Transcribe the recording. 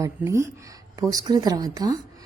వాటిని పోసుకున్న తర్వాత.